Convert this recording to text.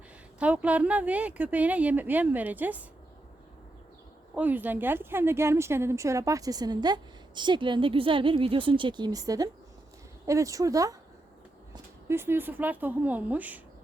Tavuklarına ve köpeğine yem vereceğiz. O yüzden geldik. Hem de gelmişken dedim şöyle bahçesinin de çiçeklerinde güzel bir videosunu çekeyim istedim. Evet, şurada Hüsnü Yusuflar tohum olmuş.